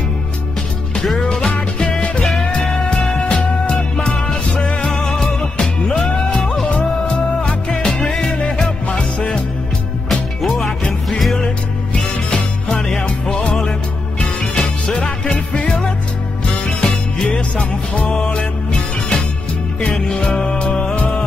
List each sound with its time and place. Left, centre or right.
1.8 s music: left
2.2 s music: centre
3.3 s music: left
5.9 s music: left
8.1 s music: centre
8.4 s music: left
10.0 s music: centre
13.5 s music: left